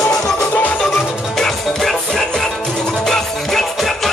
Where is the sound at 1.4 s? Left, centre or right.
Centre.